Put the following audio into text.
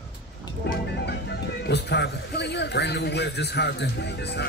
What's poppin'? Brand new whip, just hopped in.